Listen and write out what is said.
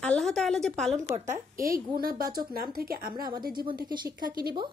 আল্লাহ তাআলা যে পালনকর্তা, এই গুণবাচক নাম থেকে আমরা আমাদের জীবন থেকে শিক্ষা কি নিব?